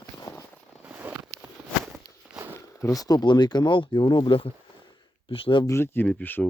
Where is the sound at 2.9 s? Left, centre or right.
Left.